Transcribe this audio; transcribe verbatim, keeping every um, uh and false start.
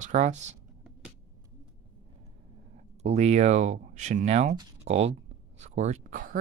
Cross. Leo Chenal, gold score.